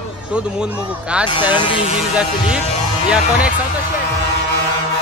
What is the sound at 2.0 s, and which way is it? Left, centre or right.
A man's voice, centre.